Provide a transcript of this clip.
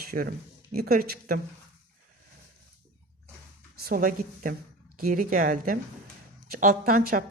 Başlıyorum. Yukarı çıktım. Sola gittim. Geri geldim. Alttan çapraz.